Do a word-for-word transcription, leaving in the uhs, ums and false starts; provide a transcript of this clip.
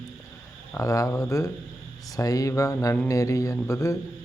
அதாவது சைவ நன்னெறி என்பது.